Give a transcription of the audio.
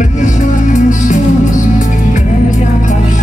Preso a canções, pregue a paixão.